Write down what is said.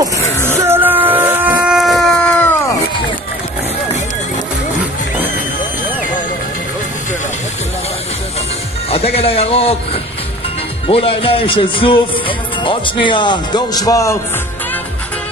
סלע! הדגל הירוק מול העיניים של סוף. עוד שנייה, דור שוורץ.